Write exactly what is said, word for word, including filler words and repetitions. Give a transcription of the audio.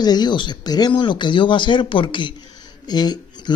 De Dios, esperemos lo que Dios va a hacer, porque eh,